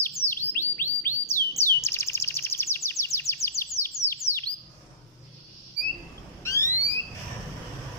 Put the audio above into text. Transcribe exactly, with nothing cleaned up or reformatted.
(no speech)